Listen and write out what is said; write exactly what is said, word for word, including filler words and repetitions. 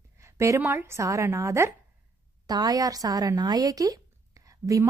பெருமாள் சாரநாதர், தாயார் சாரநாயகி. விமா.